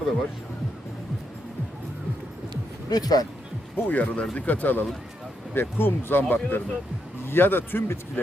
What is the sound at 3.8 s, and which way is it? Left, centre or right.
Speech, left.